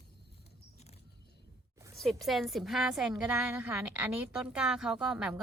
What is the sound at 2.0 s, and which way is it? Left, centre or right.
A woman's voice, centre.